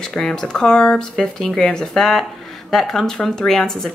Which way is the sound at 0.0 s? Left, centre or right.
Centre.